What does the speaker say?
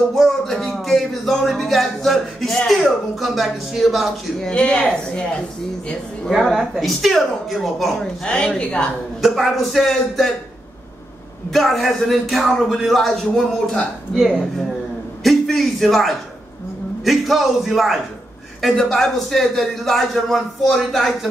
World that he gave his only begotten son, he's still gonna come back and see about you. Yes, yes. Yes. God, I thank He still don't give up on you. Thank you, God. The Bible says that God has an encounter with Elijah one more time. Yes. He feeds Elijah. He clothes Elijah. And the Bible says that Elijah run 40 nights and